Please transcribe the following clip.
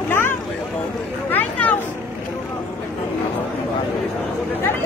Lang! Ay, now!